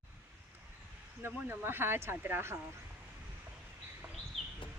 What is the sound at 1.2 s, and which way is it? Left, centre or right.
Speech, right.